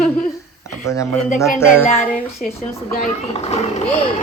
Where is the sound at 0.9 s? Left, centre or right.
Centre.